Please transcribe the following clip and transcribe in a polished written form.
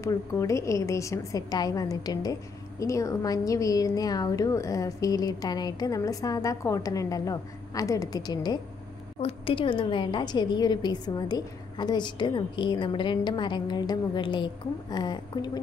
പുൽക്കൂട് ഏകദേശം സെറ്റായി വന്നിട്ടുണ്ട്. ഇനി മഞ്ഞ് വീഴുന്ന ആ ഒരു ഫീൽ കിട്ടാനായിട്ട് നമ്മൾ സാധാ കോട്ടൺ ഉണ്ടല്ലോ അതെടുത്തിട്ടുണ്ട്. ഒത്തിരി ഒന്നും വേണ്ട, ചെറിയൊരു പീസ് മതി. അത് വെച്ചിട്ട് നമുക്ക് ഈ നമ്മുടെ രണ്ട് മരങ്ങളുടെ മുകളിലേക്കും കുഞ്ഞു കുഞ്ഞു.